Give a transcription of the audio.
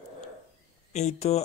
এই তো।